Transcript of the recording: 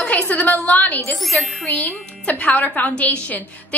Okay, so the Milani, this is their cream to powder foundation.